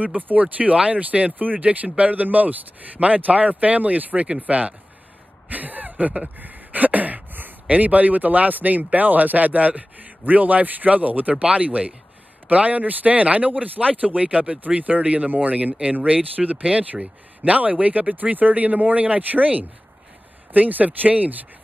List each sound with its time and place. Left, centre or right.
0.0 s speech: right
6.2 s a sound: right
7.6 s speech: right